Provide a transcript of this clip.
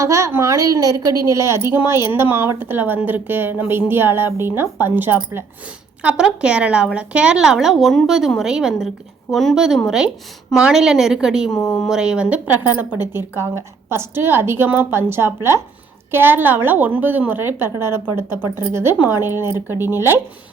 மாநில நெருக்கடி நிலை அதிகமாக எந்த மாவட்டத்தில் வந்திருக்கு நம்ம இந்தியாவில் அப்படின்னா பஞ்சாபில். அப்புறம் கேரளாவில் 9 முறை வந்திருக்கு. 9 முறை மாநில நெருக்கடி முறையை வந்து பிரகடனப்படுத்தியிருக்காங்க. ஃபஸ்ட்டு அதிகமாக பஞ்சாபில், கேரளாவில் 9 முறை பிரகடனப்படுத்தப்பட்டிருக்குது மாநில நெருக்கடி நிலை.